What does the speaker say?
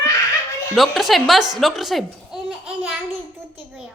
Doctor સાહેબ, બસ doctor સાહેબ. એની આંગળી તૂટી ગઈ.